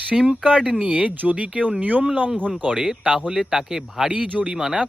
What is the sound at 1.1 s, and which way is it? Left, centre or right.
Speech, right.